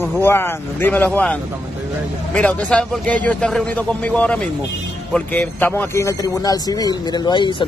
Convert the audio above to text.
Juan, dímelo, Juan. Mira, ¿ustedes saben por qué ellos están reunidos conmigo ahora mismo? Porque estamos aquí en el Tribunal Civil, mírenlo ahí.